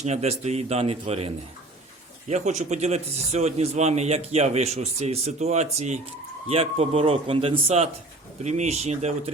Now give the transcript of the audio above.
Де стоїть дані тварини. Я хочу поділитися сьогодні з вами, як я вийшов з цієї ситуації, як поборов конденсат в приміщенні, де